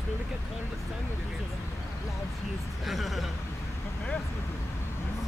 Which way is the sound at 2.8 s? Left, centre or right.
Centre.